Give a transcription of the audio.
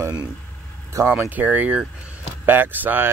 And common carrier, backside.